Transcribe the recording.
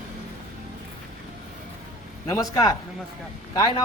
नमस्कार. नमस्कार. काय नाव?